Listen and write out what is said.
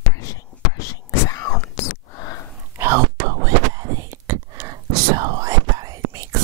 Brushing, brushing sounds help with headache. So I thought I'd make.